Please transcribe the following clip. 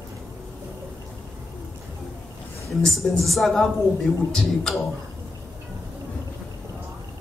Nimsebenzisa kakubi uThixo.